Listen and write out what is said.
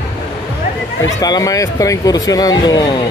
Ahí está la maestra incursionando.